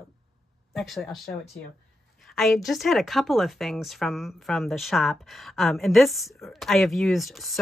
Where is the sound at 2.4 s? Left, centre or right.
Centre.